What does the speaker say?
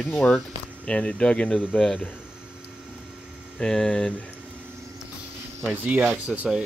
Didn't work, and it dug into the bed. And my Z-axis, I